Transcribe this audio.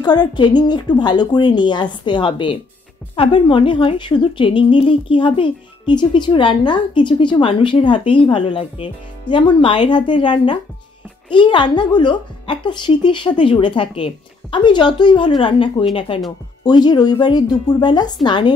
করার ট্রেনিং একটু ভালো করে নিয়ে আসতে হবে। আবার মনে হয় শুধু ট্রেনিং নিলেই কি হবে, কিছু কিছু রান্না কিছু কিছু মানুষের হাতেই ভালো লাগে, যেমন মায়ের হাতের রান্না। এই রান্নাগুলো একটা স্মৃতির সাথে জুড়ে থাকে। আমি যতই ভালো রান্না করি না কেন, ওই যে রবিবারের দুপুরবেলা স্নানের